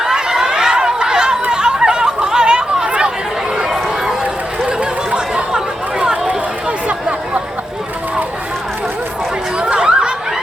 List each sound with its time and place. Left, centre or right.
0.0 s chatter: centre
3.6 s run: centre
4.6 s chatter: centre
9.6 s a sound: centre